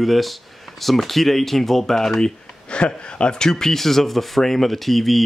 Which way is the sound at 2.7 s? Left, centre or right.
Left.